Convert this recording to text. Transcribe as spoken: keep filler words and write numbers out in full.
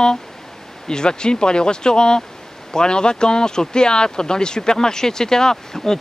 Ils se vaccinent pour aller au restaurant, pour aller en vacances, au théâtre, dans les supermarchés, et cetera. On